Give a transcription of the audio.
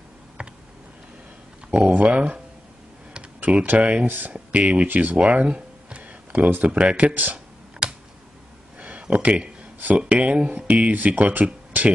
Over 2 times a, which is 1, close the bracket. Okay, so n is equal to 10.